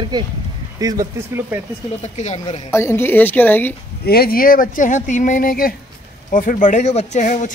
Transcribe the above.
के 30-32 kilo 35 kilo तक के जानवर हैं। इनकी एज क्या रहेगी? एज ये बच्चे हैं 3 महीने के, और फिर बड़े जो बच्चे हैं वो।